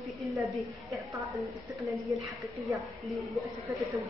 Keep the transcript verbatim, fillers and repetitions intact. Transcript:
إلا بإعطاء الاستقلالية الحقيقية لمؤسسات التوزيع.